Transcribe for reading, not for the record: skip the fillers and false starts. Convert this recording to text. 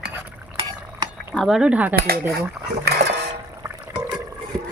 আবারও ঢাকা দিয়ে দেব।